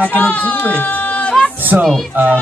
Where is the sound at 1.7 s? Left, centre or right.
Right.